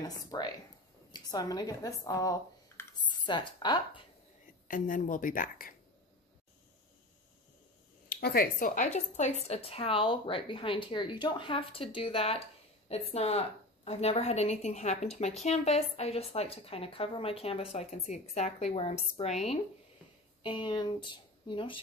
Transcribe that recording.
Spray. So I'm gonna get this all set up and then we'll be back. Okay, so I just placed a towel right behind here. You don't have to do that. It's not, I've never had anything happen to my canvas. I just like to kind of cover my canvas so I can see exactly where I'm spraying. And, you know,